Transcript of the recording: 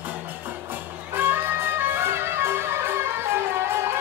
(no speech)